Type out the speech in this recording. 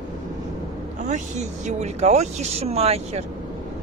Ох и Юлька, ох и Шумахер.